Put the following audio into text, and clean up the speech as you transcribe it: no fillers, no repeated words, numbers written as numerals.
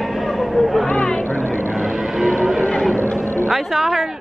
I saw her.